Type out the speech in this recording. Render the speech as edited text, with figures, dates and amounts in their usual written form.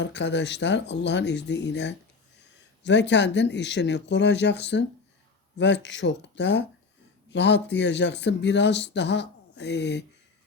Arkadaşlar, Allah'ın izniyle ve kendin işini kuracaksın ve çok da rahatlayacaksın. Biraz daha.